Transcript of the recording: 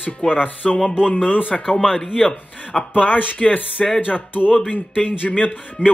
Coração, a bonança, a calmaria, a paz que excede a todo entendimento. Meu